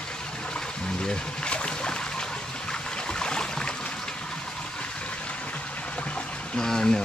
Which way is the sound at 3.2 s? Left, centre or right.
Centre.